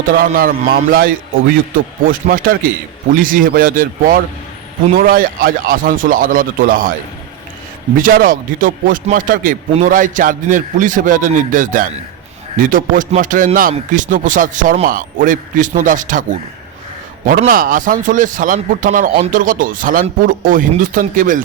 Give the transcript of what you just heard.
প্রতারণার মামলায় অভিযুক্ত পোস্টমাস্টারকে পুলিশি হেফাজতের পর পুনরায় আজ আসানসোল আদালতে তোলা হয়। বিচারক ধৃত পোস্টমাস্টারকে পুনরায় 4 দিনের পুলিশ হেফাজতের নির্দেশ দেন। ধৃত পোস্টমাস্টারের নাম কৃষ্ণপ্রসাদ শর্মা ওরফে কৃষ্ণদাস ঠাকুর। ঘটনা আসানসোলের সালানপুর থানার অন্তর্গত সালানপুর ও হিন্দুস্তান কেবল।